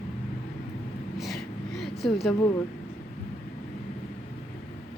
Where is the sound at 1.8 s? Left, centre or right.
Centre.